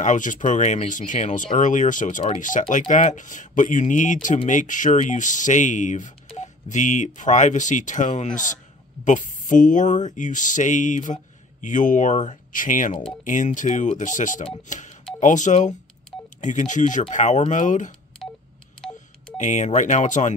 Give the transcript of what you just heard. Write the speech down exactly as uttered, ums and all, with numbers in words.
I was just programming some channels earlier, so it's already set like that. But you need to make sure you save the privacy tones before you save your channel into the system. Also, you can choose your power mode, and right now it's on